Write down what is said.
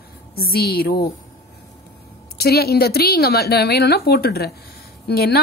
0. சரியா? இந்த 3 இங்க வேணும்னா போட்டுடுறேன். இங்க என்ன?